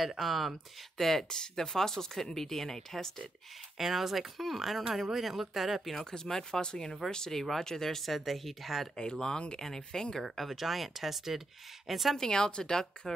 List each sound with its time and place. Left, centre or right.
0.2 s speech: centre
0.9 s speech: centre
1.3 s speech: left
3.7 s speech: centre
6.1 s a woman's voice: centre
7.3 s speech: centre
8.1 s speech: centre
8.9 s a woman's voice: left
10.3 s speech: centre
12.2 s a woman's voice: left